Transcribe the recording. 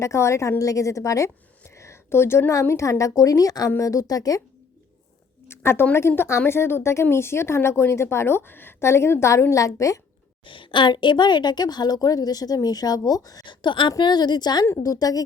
খাওয়ালে ঠান্ডা লেগে যেতে পারে, তো ওই জন্য আমি ঠান্ডা করিনি দুধটাকে। আর তোমরা কিন্তু আমের সাথে দুধটাকে মিশিয়েও ঠান্ডা করে নিতে পারো, তাহলে কিন্তু দারুণ লাগবে। আর এবার এটাকে ভালো করে দুধের সাথে মেশাবো। তো আপনারা যদি চান দুধটাকে।